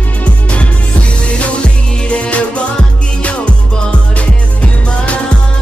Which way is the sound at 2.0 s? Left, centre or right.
Left.